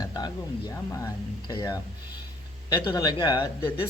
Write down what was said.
Tinatagong yaman. Kaya, eto talaga, this